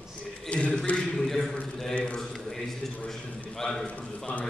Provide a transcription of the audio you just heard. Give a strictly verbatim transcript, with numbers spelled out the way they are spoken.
Is it appreciably different today versus the Haiti situation, either in terms of fundraising?